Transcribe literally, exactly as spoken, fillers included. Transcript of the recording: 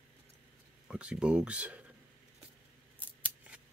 Muggsy Bogues.